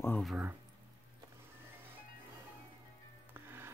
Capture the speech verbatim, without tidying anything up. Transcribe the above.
Over.